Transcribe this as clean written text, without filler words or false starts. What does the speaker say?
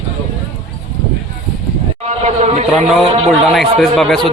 मित्रांनो, बुलढाणा एक्सप्रेस बाब्या.